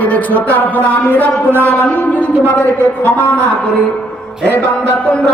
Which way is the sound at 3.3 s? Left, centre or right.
Left.